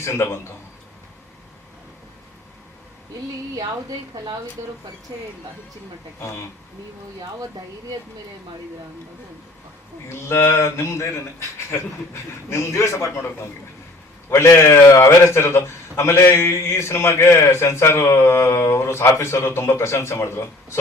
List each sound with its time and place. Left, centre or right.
0.0 s a man's voice: left
3.5 s a woman's voice: right
6.1 s a man's voice: left
10.1 s a man's voice: left